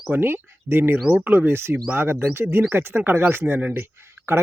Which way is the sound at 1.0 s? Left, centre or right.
Right.